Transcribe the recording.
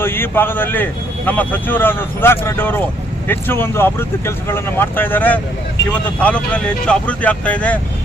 ಈ ಭಾಗದಲ್ಲಿ ನಮ್ಮ ಸಚಿವರಾದ ಸುಧಾಕರ್ ರೆಡ್ಡಿ ಅವರು ಹೆಚ್ಚು ಒಂದು ಅಭಿವೃದ್ಧಿ ಕೆಲಸಗಳನ್ನು ಮಾಡ್ತಾ ಇದ್ದಾರೆ. ಇವತ್ತು ತಾಲೂಕಿನಲ್ಲಿ ಹೆಚ್ಚು ಅಭಿವೃದ್ಧಿ ಆಗ್ತಾ ಇದೆ.